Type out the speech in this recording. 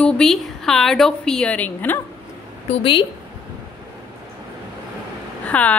To be hard of hearing, है ना, to be hard.